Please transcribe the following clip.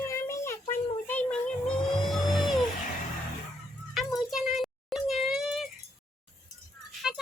ไม่อยากกวนหมูได้ไหมอะแม่ เอาหมูจะนอนนะ